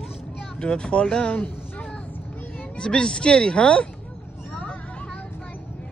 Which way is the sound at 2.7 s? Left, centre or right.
Left.